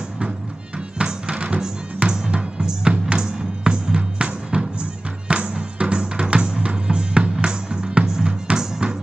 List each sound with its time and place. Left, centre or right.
0.9 s music: right
5.3 s drum: right
7.4 s music: right